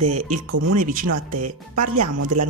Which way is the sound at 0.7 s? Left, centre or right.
Right.